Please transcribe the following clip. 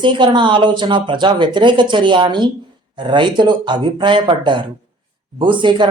భూసేకరణ ఆలోచన ప్రజా వ్యతిరేక చర్య అని రైతులు అభిప్రాయపడ్డారు. భూసేకరణ.